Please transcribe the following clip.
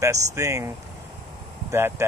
Best thing that